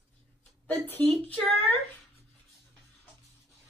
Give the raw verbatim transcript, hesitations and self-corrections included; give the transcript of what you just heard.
The teacher?